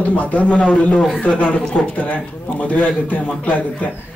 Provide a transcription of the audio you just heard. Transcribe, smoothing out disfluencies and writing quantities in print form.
ಅದಾದ್ಮೇಲೆ ಅವರೆಲ್ಲೋ ಉತ್ತರ ಕರ್ನಾಟಕಕ್ಕೆ ಹೋಗ್ತಾರೆ, ಮದುವೆ ಆಗುತ್ತೆ, ಮಕ್ಕಳಾಗುತ್ತೆ.